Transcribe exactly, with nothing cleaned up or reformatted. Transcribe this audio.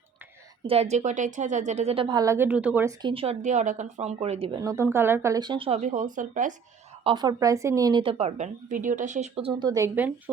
যার যে কয়টা ইচ্ছা, যার যেটা যেটা ভালো লাগে দ্রুত করে স্ক্রিনশট দিয়ে অর্ডার কনফার্ম করে দিবেন। নতুন কালার কালেকশন সবই wholesale price, offer প্রাইসে নিয়ে নিতে পারবেন। ভিডিওটা শেষ পর্যন্ত দেখবেন।